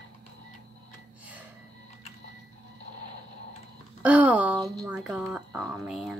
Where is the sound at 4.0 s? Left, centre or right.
Centre.